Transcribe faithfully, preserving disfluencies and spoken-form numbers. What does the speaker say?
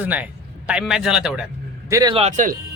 नाही, time match झाला तेवढ्यात. धीरेज बाळा, चल.